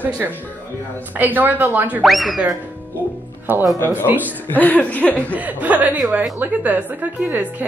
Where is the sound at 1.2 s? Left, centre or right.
Right.